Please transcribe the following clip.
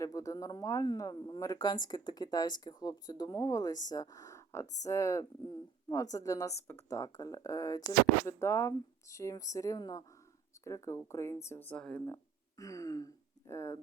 Буде нормально. Американські та китайські хлопці домовилися, ну, а це для нас спектакль. Тільки біда, що їм все рівно, скільки українців загине.